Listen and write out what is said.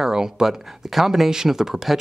But the combination of the